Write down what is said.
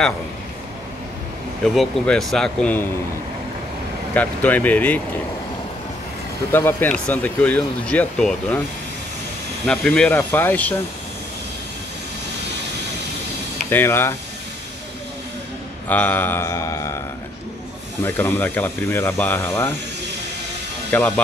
Carro. Eu vou conversar com o Capitão Emerick. Eu estava pensando aqui, olhando o dia todo, né? Na primeira faixa tem lá a... como é que é o nome daquela primeira barra lá? Aquela barra.